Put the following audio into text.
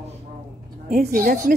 Easy. That's Miss.